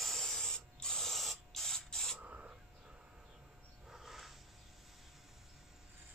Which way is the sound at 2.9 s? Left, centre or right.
Right.